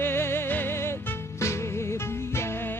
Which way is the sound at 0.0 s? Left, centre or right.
Left.